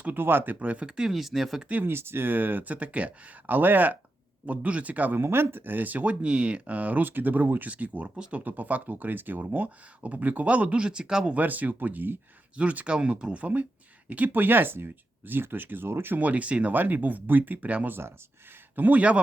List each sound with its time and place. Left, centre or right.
0.0 s speech: right
0.6 s speech: right
0.9 s speech: centre
1.8 s speech: right
4.4 s speech: right
5.1 s speech: right
7.7 s speech: right
8.4 s speech: right; by 11.3 s centre
11.3 s speech: right
12.5 s speech: right
16.1 s speech: right
16.7 s speech: right
18.8 s speech: right